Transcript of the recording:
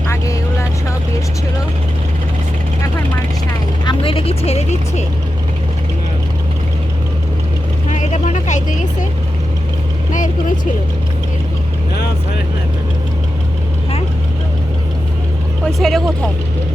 আগে এগুলা সব বেশ ছিল, এখন মানুষ নাই। আমগো এটা কি ছেড়ে দিচ্ছে? হ্যাঁ, এটা মনে হয় কাইতে গেছে না, এরকমই ছিল। হ্যাঁ, ওই সাইডে কোথায়?